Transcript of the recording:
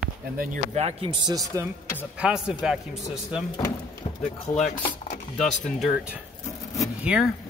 And then your vacuum system is a passive vacuum system that collects dust and dirt in here.